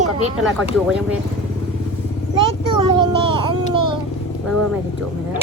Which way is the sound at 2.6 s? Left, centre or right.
Centre.